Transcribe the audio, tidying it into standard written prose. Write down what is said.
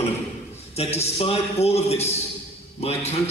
That despite all of this, my country.